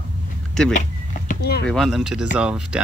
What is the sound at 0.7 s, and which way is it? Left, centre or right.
Speech, left.